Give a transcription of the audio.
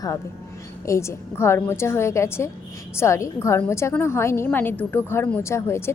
হবে। এই যে ঘর মোছা হয়ে গেছে, সরি ঘর মোছা এখনও হয়নি, মানে দুটো ঘর মোছা হয়েছে।